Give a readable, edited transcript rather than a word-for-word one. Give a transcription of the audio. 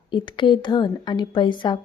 इतके धन आणि पैसा.